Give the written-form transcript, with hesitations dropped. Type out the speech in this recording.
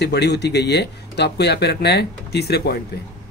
बड़ी होती गई है, तो आपको यहाँ पे रखना है तीसरे पॉइंट पे।